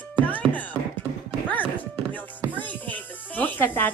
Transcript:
Dino. First, we'll spray paint the Look at that.